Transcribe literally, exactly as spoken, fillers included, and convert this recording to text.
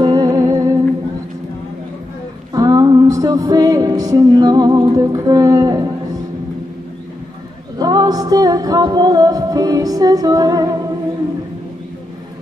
Left. I'm still fixing all the cracks. Lost a couple of pieces when.